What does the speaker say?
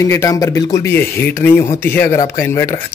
के टाइम पर बिल्कुल भी ये हीट नहीं होती है। अगर आपका इन्वर्टर।